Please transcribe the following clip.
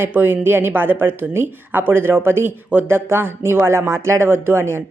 అయిపోయింది అని బాధపడుతుంది. అప్పుడు ద్రౌపది, వద్దక్క, నీవు అలా మాట్లాడవద్దు అని.